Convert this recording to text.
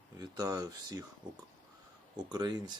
Вітаю всіх українців.